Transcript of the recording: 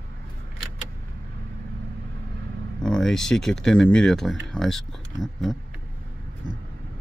Oh, AC kicked in immediately. Ice. Yeah.